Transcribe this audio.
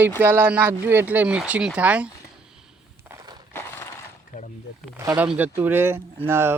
પહેલાં નાખજો એટલે મિક્સિંગ થાય, ખડમ જતું રહે અને.